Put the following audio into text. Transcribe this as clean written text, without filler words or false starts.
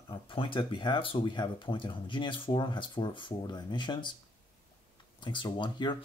Our point that we have, so we have a point in homogeneous form, has four dimensions, extra one here.